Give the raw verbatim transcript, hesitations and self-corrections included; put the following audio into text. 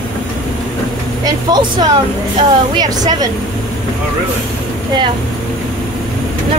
In Folsom, uh, we have seven. Oh, really? Yeah.